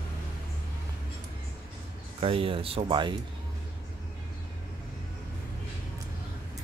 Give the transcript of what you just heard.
Cây số 7.